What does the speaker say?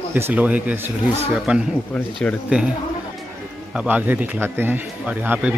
इस लोहे के सीढ़ी से अपन ऊपर चढ़ते हैं, अब आगे दिखलाते हैं। और यहाँ पे भी।